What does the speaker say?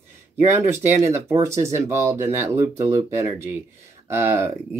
You're understanding the forces involved in that loop-the-loop energy.